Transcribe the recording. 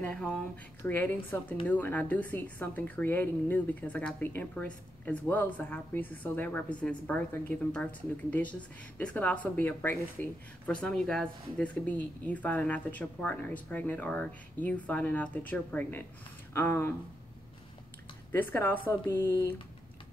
At home, creating something new. And I do see something creating new because I got the Empress as well as the High Priestess, so that represents birth or giving birth to new conditions. This could also be a pregnancy. For some of you guys, this could be you finding out that your partner is pregnant, or you finding out that you're pregnant. This could also be